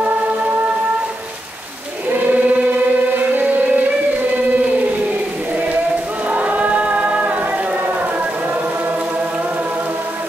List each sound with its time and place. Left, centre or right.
2.0 s choir: right
6.2 s choir: right